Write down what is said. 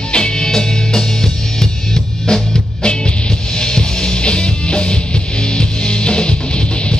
(no speech)